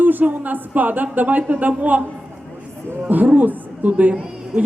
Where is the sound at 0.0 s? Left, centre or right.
Right.